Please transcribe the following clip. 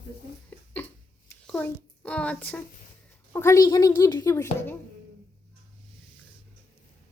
কই? ও আচ্ছা, ও খালি এখানে গিয়ে ঢুকে বসে থাকে।